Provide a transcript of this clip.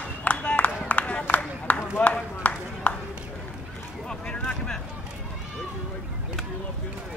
On the back. Come on, Peter, knock him out. Wait for your left fielder.